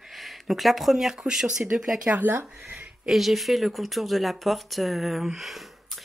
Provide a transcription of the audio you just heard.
Donc la première couche sur ces deux placards-là, et j'ai fait le contour de la porte.